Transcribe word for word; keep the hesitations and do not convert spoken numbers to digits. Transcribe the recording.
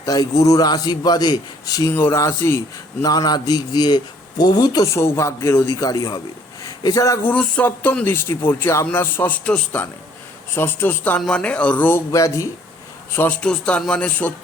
তাই গুরুর আশীর্বাদে সিংহ রাশি নানা দিক দিয়ে প্রভূত সৌভাগ্যের অধিকারী হবে। এছাড়া গুরুর সপ্তম দৃষ্টি পড়ছে আপনার ষষ্ঠ স্থানে। ষষ্ঠ স্থান মানে রোগ ব্যাধি, ষষ্ঠ স্থান মানে।